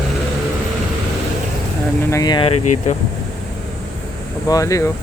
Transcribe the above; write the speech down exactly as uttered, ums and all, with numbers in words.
Ano nangyari dito? Kabali oh.